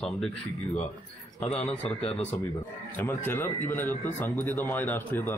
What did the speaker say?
സംരക്ഷിക്കുക, അതാണ് സർക്കാരിന്റെ സമീപനം. എന്നാൽ ചിലർ ഇതിനകത്ത് സങ്കുചിതമായ രാഷ്ട്രീയ.